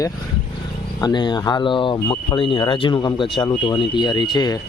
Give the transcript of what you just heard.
અને હાલ મગફળીની હરાજીનું કામકાજ ચાલુ થવાની તૈયારી છે.